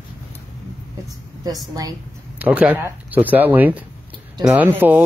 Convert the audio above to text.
It's this length. Okay, so it's that length. And I unfold.